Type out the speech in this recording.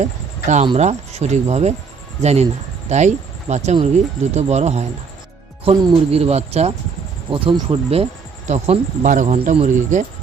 তা আমরা সঠিকভাবে জানি না, তাই বাচ্চা মুরগি দ্রুত বড় হয় না। যখন মুরগির বাচ্চা প্রথম ফুটবে তখন 12 ঘন্টা মুরগিকে।